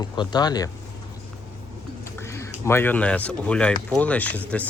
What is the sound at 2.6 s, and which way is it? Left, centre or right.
Speech, centre.